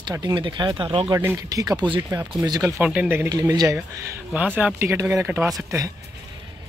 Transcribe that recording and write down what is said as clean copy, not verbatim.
Starting में दिखाया था, रॉक गार्डन के ठीक अपोजिट में आपको म्यूजिकल फाउंटेन देखने के लिए मिल जाएगा। वहाँ से आप टिकट वगैरह कटवा सकते हैं।